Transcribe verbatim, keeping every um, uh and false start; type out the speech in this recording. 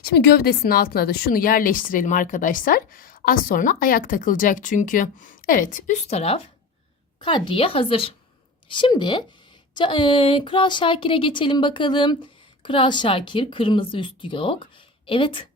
Şimdi gövdesinin altına da şunu yerleştirelim arkadaşlar. Az sonra ayak takılacak çünkü. Evet, üst taraf Kadriye hazır. Şimdi e, Kral Şakir'e geçelim bakalım. Kral Şakir kırmızı üstü yok. Evet.